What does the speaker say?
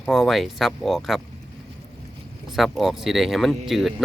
ห่อไว้ซับออกครับ ซับออกสิได้ให้มันจืด